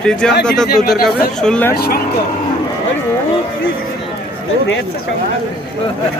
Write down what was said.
Friesian দাঁতের দুধের গাভী শুনলেন।